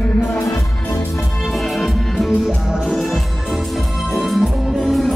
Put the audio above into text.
Para disfrutar.